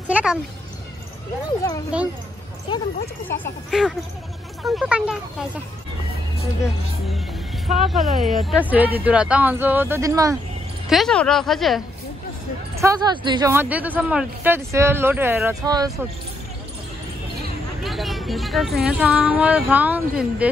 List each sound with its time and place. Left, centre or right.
0.1 s speech: centre
1.9 s speech: centre
2.7 s speech: centre
3.7 s speech: centre
7.6 s speech: centre
10.9 s speech: centre
12.7 s speech: centre
17.8 s speech: centre